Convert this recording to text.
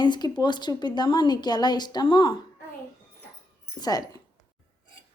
ఫ్రెండ్స్కి పోస్ట్ చూపిద్దామా నీకు ఎలా ఇష్టమో? సరే.